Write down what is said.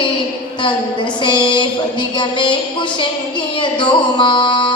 തന്ത സേഫധികമേ കുശങ്കിയതോമാ.